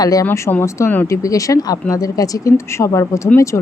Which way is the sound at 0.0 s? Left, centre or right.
Left.